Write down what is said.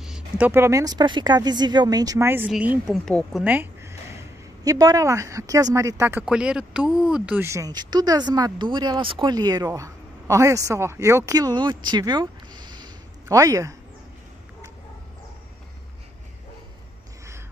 Então, pelo menos pra ficar visivelmente mais limpo um pouco, né? E bora lá. Aqui as maritacas colheram tudo, gente. Tudo as maduras elas colheram, ó. Olha só, eu que lute, viu? Olha.